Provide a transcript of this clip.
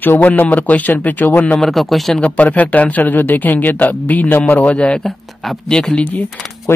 54 number question पे। 54 number का question का परफेक्ट आंसर जो देखेंगे तो बी नंबर हो जाएगा, आप देख लीजिए।